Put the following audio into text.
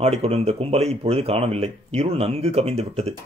ஆடிக்கொண்டிருந்த கும்பலை இப்பொழுது காணவில்லை. இருள் நன்கு கவிந்து விட்டது.